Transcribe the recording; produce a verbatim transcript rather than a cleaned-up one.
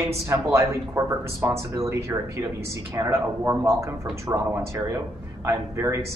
James Temple, I lead corporate responsibility here at P W C Canada. A warm welcome from Toronto, Ontario. I am very excited.